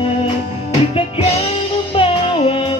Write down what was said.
Kita akan membawa.